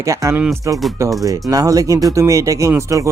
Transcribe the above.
Uninstall করতে হবে, না হলে কিন্তু তুমি এটাকে ইনস্টল।